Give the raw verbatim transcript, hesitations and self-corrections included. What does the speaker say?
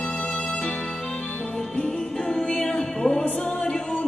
Ой, піду я по зорю.